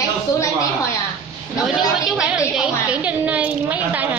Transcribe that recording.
Cứ lấy tiếp thôi à. Ủa, chứ phải là chuyển trên mấy tay hả?